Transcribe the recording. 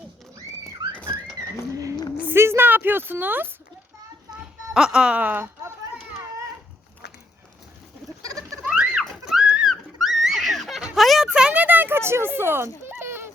Siz ne yapıyorsunuz? Aa. Hayat, sen neden kaçıyorsun?